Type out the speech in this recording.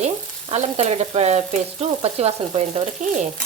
అల్లం తెల్లగడ్డ పేస్టు పచ్చివాసన పోయేంతవరకు.